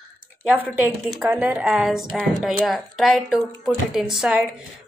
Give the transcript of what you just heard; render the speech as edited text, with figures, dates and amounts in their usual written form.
You have to take the color as and yeah, try to put it inside.